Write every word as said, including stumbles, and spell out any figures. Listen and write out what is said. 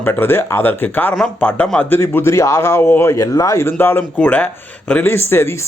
பெற்றது. அதற்கு காரணம் படம் அதிரி புதிரி ஆகா ஓஹோ எல்லாம் இருந்தாலும் கூட ரிலீஸ் தேதி.